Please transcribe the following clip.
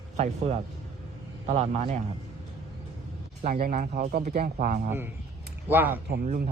ใส่เฟือก ตลาดม้าเนี่ยครับ หลังจากนั้นเขาก็ไปแจ้งความครับ ว่า ผมรุม